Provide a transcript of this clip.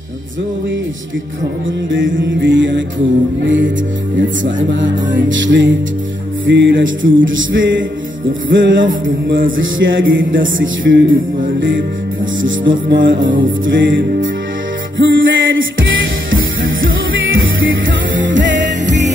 Dann so wie ich gekommen bin, wie ein Komet, der zweimal einschlägt. Vielleicht tut es weh, doch will auf Nummer sicher gehen, dass ich für immer lebe. Lass es nochmal aufdrehen. Und wenn ich gehe, dann so wie ich gekommen bin, wie